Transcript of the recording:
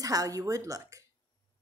How you would look.